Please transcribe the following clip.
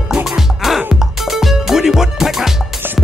Ah, Woody Woodpecker.